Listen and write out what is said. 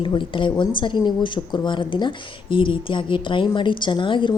ಹೊಳಿತಾಳೆ. ಒಂದ್ಸರಿ ನೀವು ಶುಕ್ರವಾರದ ದಿನ ಈ ರೀತಿಯಾಗಿ ಟ್ರೈ ಮಾಡಿ ಚೆನ್ನಾಗಿರುವ.